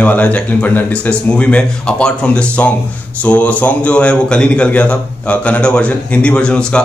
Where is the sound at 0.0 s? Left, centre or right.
Centre.